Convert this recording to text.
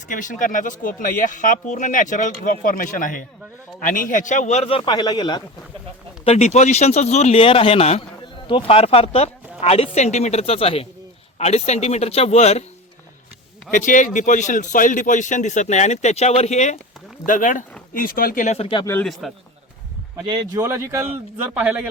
Excavation करण्याचा scope नाही आहे. हा पूर्ण natural rock formation आहे आणि ह्याच्या वर जर पाहायला गेलात तर डिपॉझिशनचा जो लेअर आहे ना, तो फार फार तर 2.5 सेंटीमीटरचाच आहे. 2.5 सेंटीमीटरच्या वर ह्याचे deposition, soil deposition दिसत नाही आणि त्याच्यावर हे दगड इन्स्टॉल केल्यासारखे आपल्याला दिसतात. म्हणजे जिओलॉजिकल जर पाहायला गेलं.